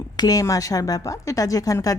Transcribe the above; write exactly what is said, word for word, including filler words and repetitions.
Claim আসার ব্যাপার, যেটা যেখানকার।